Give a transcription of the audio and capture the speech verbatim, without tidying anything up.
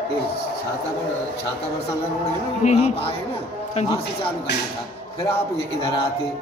ये छाता पर छाता बरसाना रोड है ना, वो आप आए ना, वहाँ से चालू करना था, फिर आप इधर आते।